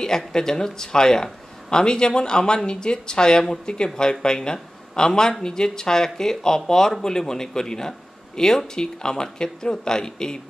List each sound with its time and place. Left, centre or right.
0.3 s speech: centre